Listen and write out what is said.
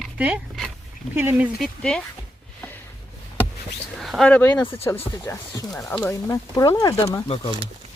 Bitti. Pilimiz bitti. Arabayı nasıl çalıştıracağız? Şunları alayım ben. Buralarda mı? Bak abla.